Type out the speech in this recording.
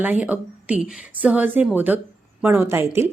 अगदी सहज हे मोदक बनवता येतील.